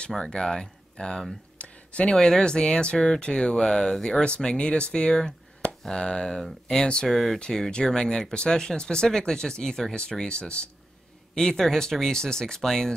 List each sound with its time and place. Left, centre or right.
0.1 s speech: centre
1.6 s a sound: left
2.1 s speech: centre
7.1 s speech: centre
7.3 s speech: centre
11.3 s speech: centre